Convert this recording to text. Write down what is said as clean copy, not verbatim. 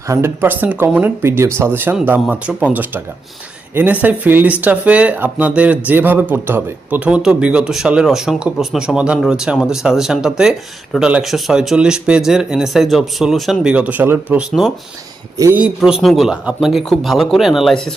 100% কমনের PDF suggestion, দাম মাত্র 50 টাকা। এনএসআই ফিল্ড স্টাফে আপনাদের যেভাবে পড়তে হবে, প্রথমত বিগত সালের অসংখ্য প্রশ্ন সমাধান রয়েছে আমাদের সাজেশনটাতে। টোটাল 146 পেজের NSI job solution, বিগত সালের প্রশ্ন। এই প্রশ্নগুলা আপনাকে খুব ভালো করে অ্যানালাইসিস।